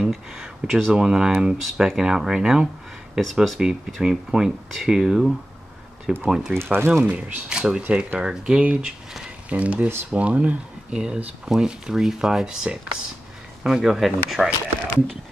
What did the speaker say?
Which is the one that I'm speccing out right now. It's supposed to be between 0.2 to 0.35 millimeters. So we take our gauge, and this one is 0.356. I'm gonna go ahead and try that out.